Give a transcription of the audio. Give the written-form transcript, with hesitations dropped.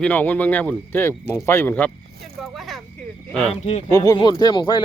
พี่น้องเพิ่นเบิ่งแน่พุ่นเทหมองไฟพุ่นครับ จนบอกว่าห้ามถือ เออ ห้ามถือ พุ่นพุ่นพุ่นเทหมองไฟ。